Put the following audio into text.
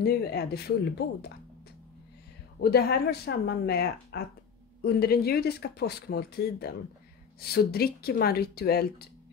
Nu är det fullbordat. Och det här hör samman med att under den judiska påskmåltiden så dricker man rituellt.